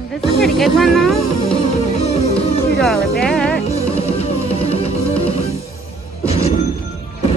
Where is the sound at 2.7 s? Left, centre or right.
Centre.